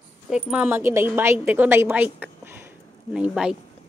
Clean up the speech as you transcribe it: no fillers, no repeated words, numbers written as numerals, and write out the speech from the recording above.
देख मामा की नई बाइक देखो, नई बाइक, नई बाइक।